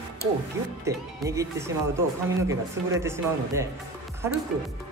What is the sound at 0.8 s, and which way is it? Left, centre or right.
Speech, centre.